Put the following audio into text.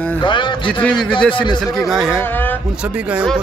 जितनी भी विदेशी नस्ल की गाय हैं उन सभी गायों को।